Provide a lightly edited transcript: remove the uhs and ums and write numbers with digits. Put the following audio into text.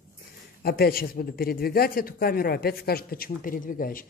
Опять сейчас буду передвигать эту камеру, опять скажут, почему передвигаешь.